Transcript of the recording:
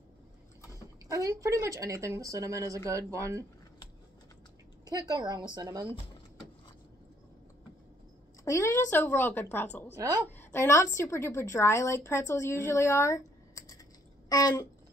I mean, pretty much anything with cinnamon is a good one. Can't go wrong with cinnamon. These are just overall good pretzels. Yeah. They're not super duper dry like pretzels usually are. And